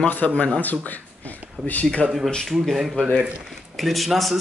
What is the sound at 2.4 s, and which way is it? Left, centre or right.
Speech, centre.